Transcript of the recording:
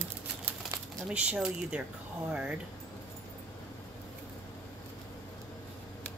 Let me show you their card.